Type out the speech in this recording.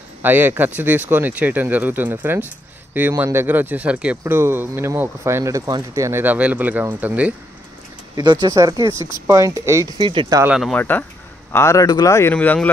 అయ్యే ఖర్చు తీసుకొని ఇచ్చేయటం జరుగుతుంది ఫ్రెండ్స్. ఇవి మన దగ్గర వచ్చేసరికి ఎప్పుడు మినిమం ఒక 500 క్వాంటిటీ అనేది అవైలబుల్గా ఉంటుంది. ఇది వచ్చేసరికి 6.8 ఫీట్ టాల్ అనమాట. 6 అడుగుల 8 అంగుళాలు.